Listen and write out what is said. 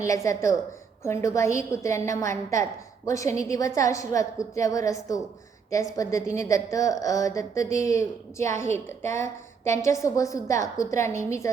जातं. खंडोबाही कुत्र्यांना मानतात व शनिदेवाचा आशीर्वाद कुत्र्यावर असतो. त्याच पद्धतीने दत्तदेव जे आहेत त्यांच्यासोबतसुद्धा कुत्रा नेहमीच.